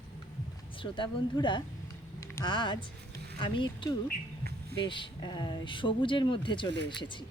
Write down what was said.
শ্রোতা বন্ধুরা, আজ আমি একটু বেশ সবুজের মধ্যে চলে এসেছি।